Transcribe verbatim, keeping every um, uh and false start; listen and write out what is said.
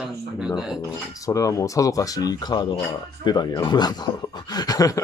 なるほど。それはもうさぞかしいいカードが出たんやろうなと。